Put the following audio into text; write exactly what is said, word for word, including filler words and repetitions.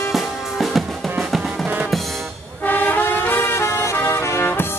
(no speech)